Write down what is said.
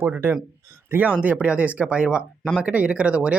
போட்டுட்டு ரியா வந்து எப்படியாவது எஸ்கேப் ஆயிடுவா. நம்மக்கிட்ட இருக்கிறது ஒரே.